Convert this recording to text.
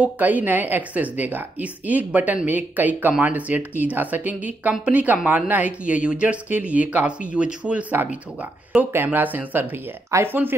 कई नए एक्सेस देगा। इस एक बटन में कई कमांड सेट की जा सकेंगी। कंपनी का मानना है कि यह यूजर्स के लिए काफ़ी यूजफुल साबित होगा। तो कैमरा सेंसर भी है। आईफोन।